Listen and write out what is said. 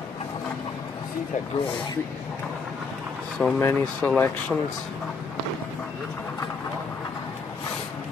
See that girl on the street. So many selections.